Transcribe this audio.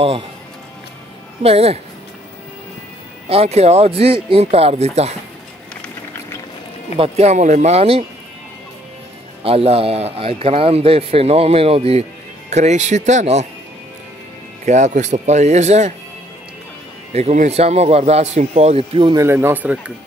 Bene, anche oggi in perdita. Battiamo le mani al grande fenomeno di crescita, no? Che ha questo paese, e cominciamo a guardarci un po' di più nelle nostre.